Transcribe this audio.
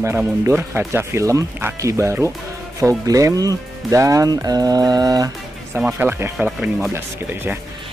Kamera mundur, kaca film, aki baru, fog lamp, dan sama velg ya, velg ring 15 gitu guys ya.